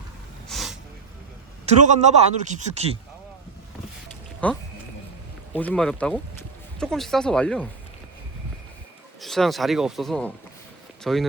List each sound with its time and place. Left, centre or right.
0.4 s snort: centre
1.6 s a man's voice: right
4.4 s speech: centre
9.2 s speech: centre